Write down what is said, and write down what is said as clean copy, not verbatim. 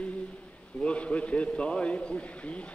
Восхотета и пустить.